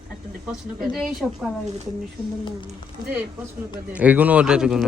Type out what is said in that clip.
একটা দে, পছন্দ করে। এই যে এইসব কালারের ভিতরে সুন্দর লাগবে। দে, পছন্দ করে দে। এইগুলো ওদের কোনো।